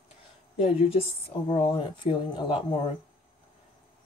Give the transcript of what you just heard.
Yeah, you're just overall feeling a lot more